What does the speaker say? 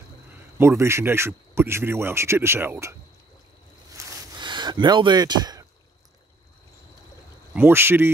Motivation to actually put this video out. So check this out. Now that more city